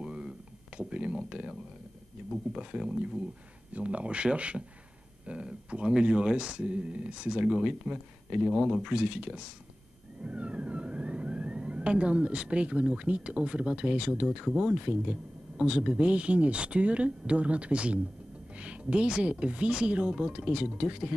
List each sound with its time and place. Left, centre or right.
0.0 s a sound: right
2.5 s speech: right
3.7 s speech: right
8.4 s speech: centre
8.8 s speech: right